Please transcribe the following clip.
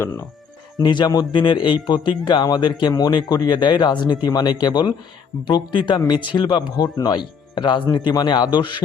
জন্য। নিজামুদ্দিনের এই প্রতিজ্ঞা আমাদেরকে মনে করিয়ে দেয়, রাজনীতি মানে কেবল বক্তৃতা, মিছিল বা ভোট নয়। রাজনীতি মানে আদর্শ।